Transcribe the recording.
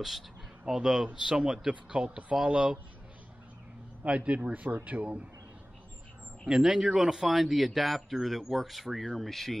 Although somewhat difficult to follow, I did refer to them. And then you're going to find the adapter that works for your machine.